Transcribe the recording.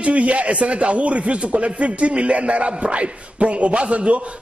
You hear a senator who refused to collect 50 million naira bribe from Obasanjo?